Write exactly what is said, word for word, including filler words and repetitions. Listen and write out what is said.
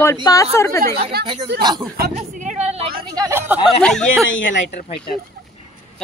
पाँच सौ रुपए देंगे। अपना सिगरेट वाला लाइटर निकालो। अरे ये नहीं है लाइटर फाइटर।